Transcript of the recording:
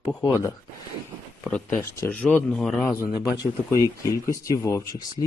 Походах, проте ще жодного разу не бачив такої кількості вовчих слідів.